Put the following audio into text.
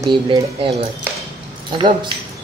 Beyblade ever. मतलब।